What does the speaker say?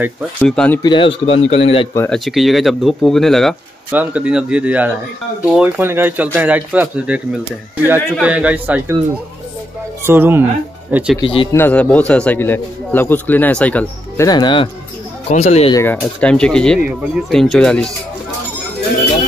Right पर अभी पानी पी रहा है, उसके बाद निकलेंगे राइट पर। अच्छे कीजिएगा जब धूप उगने लगा, शाम का दिन अब धीरे धीरे आ रहा है। तो वही फोन गाइस चलते हैं राइट पर, आपसे डायरेक्ट मिलते हैं। अभी आ चुके हैं guys cycle showroom में। अच्छे कीजिए, इतना सारा बहुत सारा साइकिल है। लवकुश को लेना है साइकिल, लेना है ना, कौन सा लिया जाएगा? टाइम चेक कीजिए, 3:44।